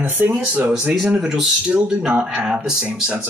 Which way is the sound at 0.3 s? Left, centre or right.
Right.